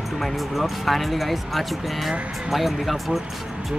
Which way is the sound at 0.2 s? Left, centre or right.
Centre.